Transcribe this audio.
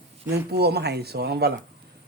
หนึ่งปูเอามาให้สองบ่ล่ะ